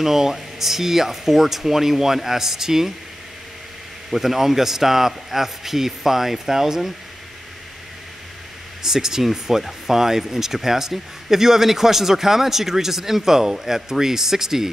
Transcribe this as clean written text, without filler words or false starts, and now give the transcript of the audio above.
T421ST with an OMGA stop FP5000, 16 foot 5 inch capacity. If you have any questions or comments, you can reach us at info@360.